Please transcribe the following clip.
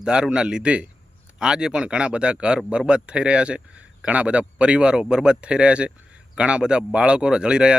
દારૂના લીધે આજે પણ ઘણા બધા ઘર બરબાદ થઈ રહ્યા છે, ઘણા બધા પરિવારો બરબાદ થઈ રહ્યા છે, ઘણા બધા બાળકો રઝળી રહ્યા.